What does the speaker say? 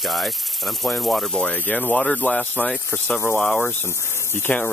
Guy, and I'm playing Waterboy again. Watered last night for several hours, and you can't